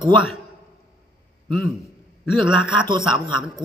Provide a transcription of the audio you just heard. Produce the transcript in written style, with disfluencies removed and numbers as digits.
กลัว เรื่องราคะโทสะโมหะมันก